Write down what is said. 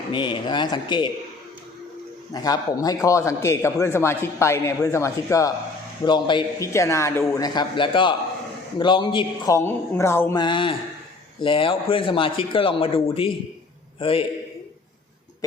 นี่ใช่ไหมสังเกต นะครับ ผมให้ข้อสังเกตกับเพื่อนสมาชิกไปเนี่ยเพื่อนสมาชิกก็ลองไปพิจารณาดูนะครับ แล้วก็ ลองหยิบของเรามา แล้วเพื่อนสมาชิกก็ลองมาดูที่เฮ้ย